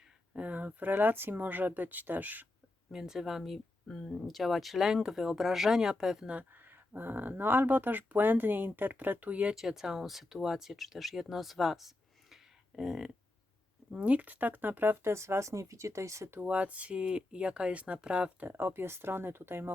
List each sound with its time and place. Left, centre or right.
0.3 s speech: right
2.9 s speech: centre
3.8 s speech: centre
4.1 s speech: centre
6.5 s speech: right
9.6 s speech: centre
14.0 s speech: right
15.1 s speech: right
16.4 s speech: right
18.4 s speech: right